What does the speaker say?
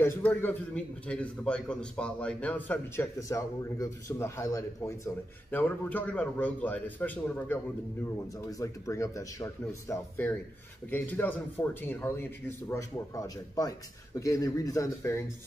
Guys, we've already gone through the meat and potatoes of the bike on the spotlight. Now it's time to check this out. We're going to go through some of the highlighted points on it. Now, whenever we're talking about a Road Glide, especially whenever I've got one of the newer ones, I always like to bring up that shark nose style fairing. Okay, in 2014, Harley introduced the Rushmore Project bikes. Okay, and they redesigned the fairings.